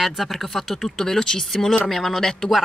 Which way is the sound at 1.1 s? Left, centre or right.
Centre.